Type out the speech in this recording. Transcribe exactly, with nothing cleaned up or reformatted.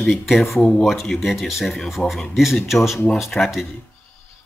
Be careful what you get yourself involved in. This is just one strategy.